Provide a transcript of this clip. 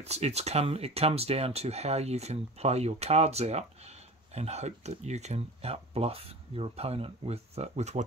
It comes down to how you can play your cards out and hope that you can outbluff your opponent with what